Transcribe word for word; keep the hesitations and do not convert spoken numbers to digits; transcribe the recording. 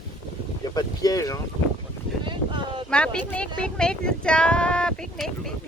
Il n'y a pas de piège, hein. มาปิกนิกปิกนิกจ้าปิกนิกปิก